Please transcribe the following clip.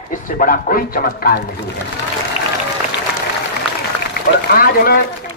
इससे बड़ा कोई चमत्कार नहीं है। और आज हमें